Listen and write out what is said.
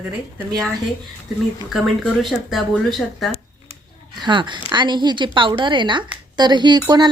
वगैरे, तर मी आहे, तुम्ही कमेंट करू शकता, बोलू शकता. हां, आणि ही जी पावडर आहे ना, तर ही कोणाला?